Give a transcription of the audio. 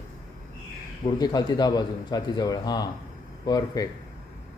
गुडघे खालती दाब अजून, छातीजवळ. हां, परफेक्ट.